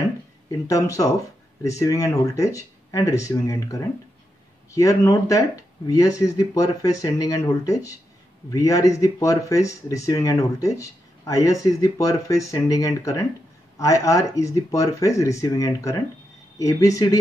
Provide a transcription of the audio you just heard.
In terms of receiving end voltage and receiving end current. Here note that VS is the per phase sending end voltage, VR is the per phase receiving end voltage, IS is the per phase sending end current, IR is the per phase receiving end current. ABCD.